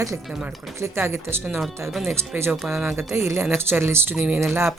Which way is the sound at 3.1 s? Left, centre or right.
Right.